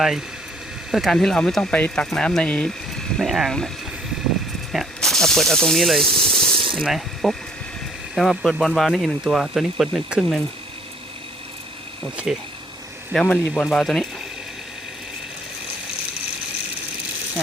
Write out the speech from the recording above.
เพื่อการที่เราไม่ต้องไปตักน้ำในอ่างเนี่ยเราเปิดเอาตรงนี้เลย เห็นไหมปุ๊บ แล้วมาเปิดบอลวาล์วนี่อีกหนึ่งตัว ตัวนี้เปิดหนึ่งครึ่งหนึ่ง โอเค เดี๋ยวมารีบอลวาล์วตัวนี้